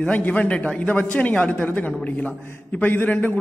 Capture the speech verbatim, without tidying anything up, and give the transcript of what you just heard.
இதுதான் given data. இதை வச்சே நீங்கள் அடுத்தடுத்து கண்டுபிடிக்கலாம். இப்போ இது ரெண்டும்.